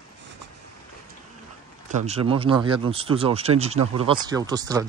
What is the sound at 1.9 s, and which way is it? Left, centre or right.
Speech, centre.